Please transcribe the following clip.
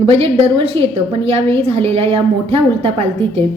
Budget दरवर्षी येतं, पण यावेळी झालेल्या या मोठ्या उलथापालथीचे.